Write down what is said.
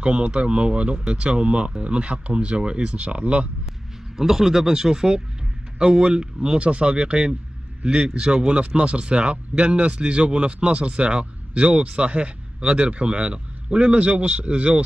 كومونتيو ما والو، حتى هما من حقهم الجوائز ان شاء الله. ندخلوا دابا نشوفوا أول متسابقين اللي جاوبونا في 12 ساعة. كاع الناس اللي جاوبونا في 12 ساعة جاوب صحيح غادي يربحوا معنا، واللي ما جاوبوش جاوب.